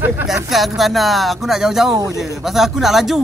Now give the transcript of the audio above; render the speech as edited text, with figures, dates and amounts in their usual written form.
Dekat-dekat aku tak nak. Aku nak jauh-jauh je. Pasal aku nak laju.